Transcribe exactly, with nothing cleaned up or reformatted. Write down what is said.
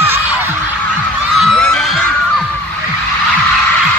You ready, Andy?